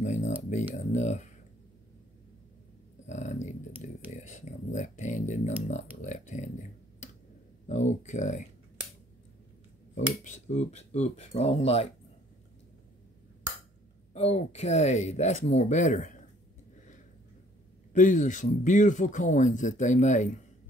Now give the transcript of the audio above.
May not be enough. I need to do this. I'm left-handed and I'm not left-handed. Okay. Oops, oops, oops. Wrong light. Okay, that's more better. These are some beautiful coins that they made.